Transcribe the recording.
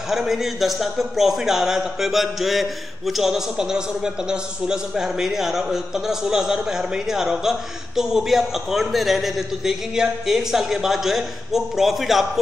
हर महीने 10 लाख पे प्रॉफिट आ रहा है, तकरीबन जो है वो 1400-1500 रुपये, 1500-1600 रुपये हर महीने आ रहा, 15-16 हज़ार रुपये हर महीने आ रहा होगा, तो वो भी आप अकाउंट में रहने दें। तो देखेंगे आप एक साल के बाद जो है वो प्रॉफिट आपको।